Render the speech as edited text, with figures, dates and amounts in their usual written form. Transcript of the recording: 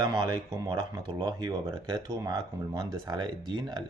السلام عليكم ورحمة الله وبركاته. معكم المهندس علاء الدين.